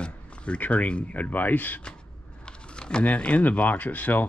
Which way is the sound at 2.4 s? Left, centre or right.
Centre.